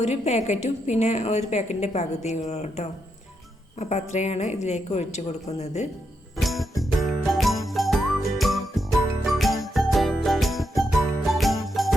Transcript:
ഒരു പാക്കറ്റും പിന്നെ ഒരു പാക്കറ്റിന്റെ പകുതി കേട്ടോ. അപ്പോൾ അത്രയാണ് ഇതിലേക്ക് ഒഴിച്ചു കൊടുക്കുന്നത്.